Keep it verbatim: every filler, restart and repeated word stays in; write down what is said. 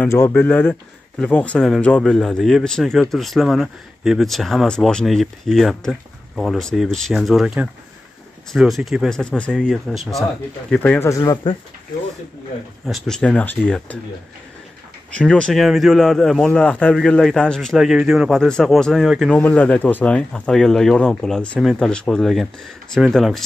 Ham javob beriladi. Telefon qilsalar ham javob beriladi. Yeb ichishini ko'rib turibsizlar, mana yeb ichishi hammasi boshini egib yeyapti. Xohlasa yeb ichishi ham zo'r ekan. Silyosi kepak sachmasa ham yeyapti, adashmasam. Kepak ham sachilmabdi. Yo'q, kepak. Mana shu turishda ham yaxshi yeyapti. Shunga o'xshagan videolarda mollar axtarib yurganlarga, tanish bilishlarga videoni поделиться qilib yuborsalar yoki nomerlarni aytib yuborsalar, axtarganlarga yordam bo'ladi. Semental ishqibozlarga semental ham.